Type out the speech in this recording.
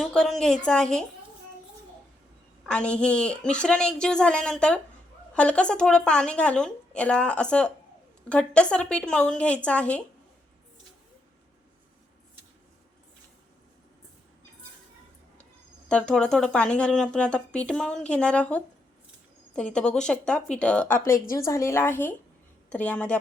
करून घ्यायचं आहे. आणि हे मिश्रण एकजीव झाल्यानंतर हलकंसं थोडं पाणी घालून याला असं घट्टसर पीठ मळून घ्यायचं आहे. तर थोडं थोडं पाणी घालून आपण आता पीठ मळून घेणार आहोत. तर इथं बघू शकता पीठ आपलं एकजीव झालेलं आहे. तर यामध्ये